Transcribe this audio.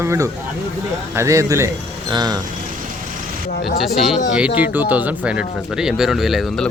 వీడు అదే ఎద్దులే. వచ్చేసి 82,500 ఫ్రెండ్స్. మరి 82,500.